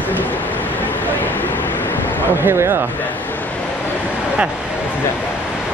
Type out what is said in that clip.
Well, here we are.